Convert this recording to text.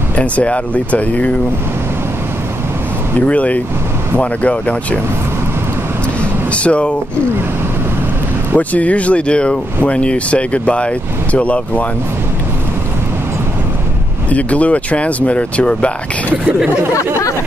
And say, Adelita, you really want to go, don't you? So what you usually do when you say goodbye to a loved one, you glue a transmitter to her back.